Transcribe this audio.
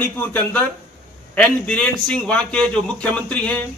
मणिपुर के अंदर एन बीरेन सिंह वहां के जो मुख्यमंत्री हैं,